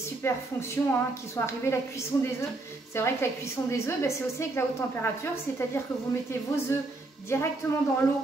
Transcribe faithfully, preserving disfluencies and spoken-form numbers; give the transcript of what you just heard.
Super fonctions, hein, qui sont arrivées, la cuisson des œufs. C'est vrai que la cuisson des œufs, ben, c'est aussi avec la haute température, c'est-à-dire que vous mettez vos œufs directement dans l'eau.